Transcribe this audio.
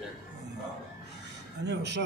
אני עכשיו.